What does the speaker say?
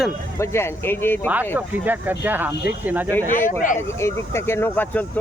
বুঝছেন, এই যে এই দিক থেকে নৌকা চলতো।